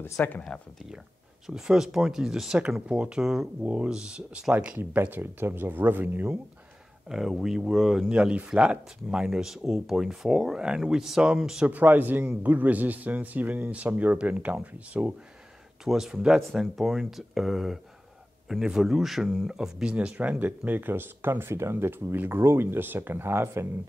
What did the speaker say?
The second half of the year? So the first point is the second quarter was slightly better in terms of revenue. We were nearly flat, minus 0.4, and with some surprising good resistance even in some European countries. So it was, from that standpoint, an evolution of business trend that make us confident that we will grow in the second half and